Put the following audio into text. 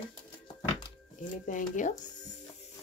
Anything else?